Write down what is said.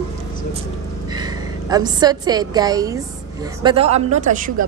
I'm sorted, guys. But though I'm not a sugar.